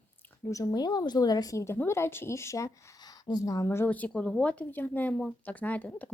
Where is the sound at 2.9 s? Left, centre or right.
Left.